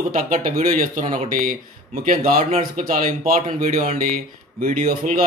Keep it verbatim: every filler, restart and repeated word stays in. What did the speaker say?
తగ్గట్టు వీడియో చేస్తున్నాను ఒకటి. ముఖ్యంగా గార్డెనర్స్కు చాలా ఇంపార్టెంట్ వీడియో అండి. వీడియో ఫుల్గా.